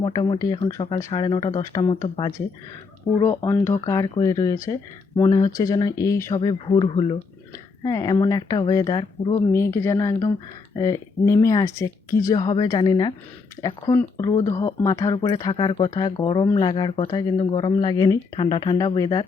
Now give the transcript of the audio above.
মোটামুটি এখন সকাল 9:30 10টা মতো বাজে। পুরো অন্ধকার করে রয়েছে, মনে হচ্ছে যেন এই সবে ভোর হলো। হ্যাঁ, এমন একটা ওয়েদার, পুরো মেঘ যেন একদম নেমে আসছে, কী যে হবে জানি না। এখন রোদ মাথার উপরে থাকার কথা, গরম লাগার কথা, কিন্তু গরম লাগেনি, ঠান্ডা ঠান্ডা ওয়েদার।